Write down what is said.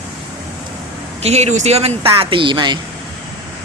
เคดูซิว่ามันตาตี่ไหม